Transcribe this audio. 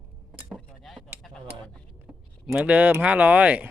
เหมือนเดิม500